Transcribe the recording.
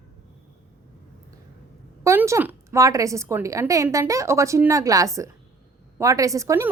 కొంచెం వాటర్ వేసేసుకోండి. అంటే ఎంతంటే ఒక చిన్న గ్లాసు వాటర్ వేసేసుకొని.